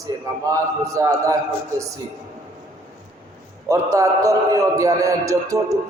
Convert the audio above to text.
নামাজ রোজা আদায় করতেছি, অর্থাৎ ধর্মীয় জ্ঞানের যতটুকু।